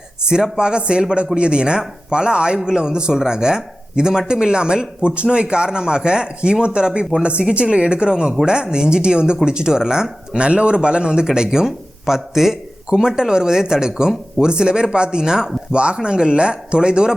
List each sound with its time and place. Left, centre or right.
0.2 s speech: centre